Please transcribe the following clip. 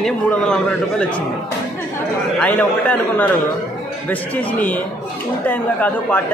342 రూపాయలు వచ్చింది. ఆయన ఒకటే అనుకున్నారు, వెస్టీజ్ని ఫుల్ టైమ్గా కాదు పార్ట్.